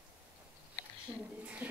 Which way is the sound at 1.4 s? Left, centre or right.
Centre.